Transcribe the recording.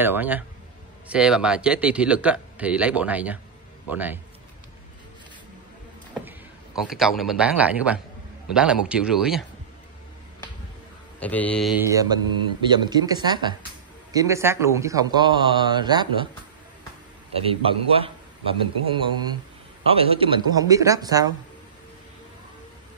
Rồi nha. Xe mà chế ti thủy lực á thì lấy bộ này nha, bộ này. Còn cái cầu này mình bán lại nha các bạn, mình bán lại 1,5 triệu nha. Tại vì mình bây giờ mình kiếm cái xác à, kiếm cái xác luôn chứ không có ráp nữa. Tại vì bận quá và mình cũng không nói vậy thôi chứ mình cũng không biết ráp sao.